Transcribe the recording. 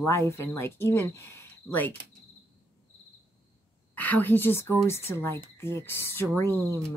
Life, and like even like how he just goes to like the extreme.